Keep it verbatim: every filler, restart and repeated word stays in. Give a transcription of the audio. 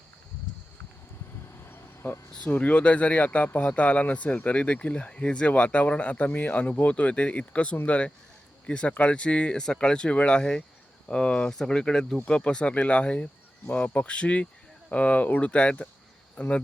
अ, सूर्योदय जरी आता पाहता आला नसेल तरी देखील हे जे वातावरण आता मी अनुभवतोय ते इतकं सुंदर आहे की सकाळची सकाळची वेळ आहे, अ, सगळीकडे धुकं पसरलेलं आहे, अ, पक्षी उडत आहेत, नदी.